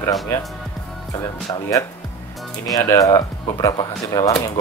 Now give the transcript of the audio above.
Instagramnya, kalian bisa lihat. Ini ada beberapa hasil lelang yang gue